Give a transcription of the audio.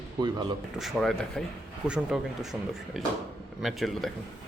খুবই ভালো। একটু সরায় দেখাই, কুশনটাও কিন্তু সুন্দর। এই যে ম্যাটেরিয়ালটা দেখেন।